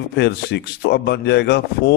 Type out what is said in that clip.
फिर 6, तो अब बन जाएगा 4।